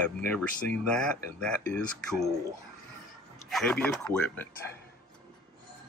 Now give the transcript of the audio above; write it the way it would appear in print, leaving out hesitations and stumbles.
I've never seen that, and that is cool. Heavy equipment.